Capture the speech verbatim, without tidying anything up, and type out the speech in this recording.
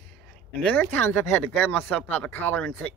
And then there are times I've had to grab myself by the collar and say,